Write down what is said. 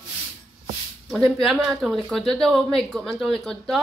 Limpyo man atong likod daw, may go man tong likod to.